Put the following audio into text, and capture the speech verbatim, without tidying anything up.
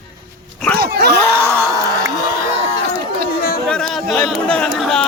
ভাই, কোনটা?